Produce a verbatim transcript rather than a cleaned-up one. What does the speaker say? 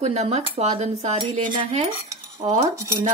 को नमक स्वाद अनुसार ही लेना है और भुना।